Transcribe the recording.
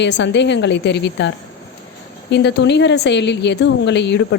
சந்தேகங்களை தெரிவித்தார். இந்த துணிகர செயலில் எது உங்களை ஈடுபடுத்தியது?